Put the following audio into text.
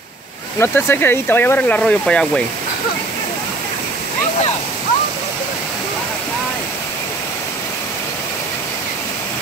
No te acerques ahí, te va a llevar el arroyo para allá, güey.